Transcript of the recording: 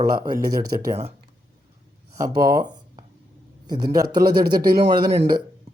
വലിയ ചെടിച്ചട്ടിയാണ്. അപ്പോൾ ഇതിന്റെ അടുത്തുള്ള ചെടിച്ചട്ടിയിലും വഴുതനയുണ്ട്.